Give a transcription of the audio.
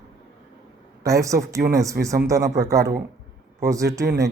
Types of સ્ક્યુનેસ, વિષમતાના પ્રકારો: positive.